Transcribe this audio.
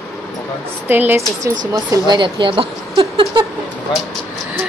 Stainless steel simo silbai da phiya ba.